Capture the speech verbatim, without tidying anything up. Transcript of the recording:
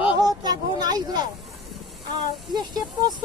Ho, tak ho najde. A ještě poslední.